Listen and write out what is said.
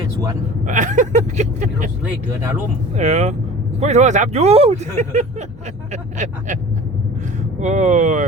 สวน เลยเกิดอารมณ์ เออ คุยโทรศัพท์อยู่ โอ้ย